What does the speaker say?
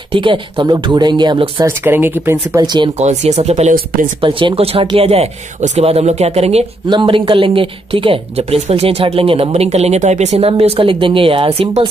ठीक है, तो हम लोग ढूंढेंगे, हम लोग सर्च करेंगे कि प्रिंसिपल चेन कौन सी है। सबसे पहले उस प्रिंसिपल चेन को छांट लिया जाए, उसके बाद हम लोग क्या करेंगे, नंबरिंग कर लेंगे। ठीक है, जब प्रिंसिपल चेन छांट लेंगे, नंबरिंग कर लेंगे, तो आईयूपीएसी नाम भी उसका लिख देंगे यार, सिंपल।